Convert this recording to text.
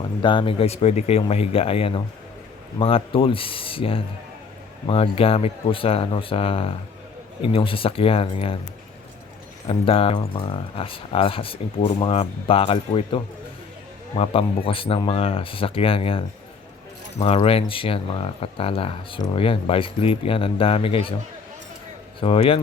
Ang dami guys, pwede kayong mahiga, ayan oh. Mga tools, yan. Mga gamit po sa ano, sa inyong sasakyan, yan. Ang dami, mga ahas, puro mga bakal po ito. Mga pambukas ng mga sasakyan, yan. Mga wrench yan, mga katala. So yan, vice grip yan, ang dami guys, oh. So yan.